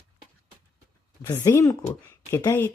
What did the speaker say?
Взимку кидають.